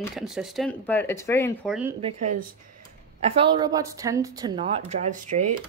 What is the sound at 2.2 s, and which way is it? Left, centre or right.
Speech, right.